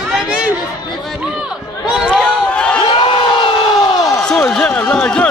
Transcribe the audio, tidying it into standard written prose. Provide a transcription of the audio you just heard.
Så jävla gött!